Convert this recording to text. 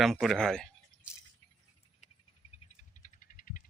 করে হয়।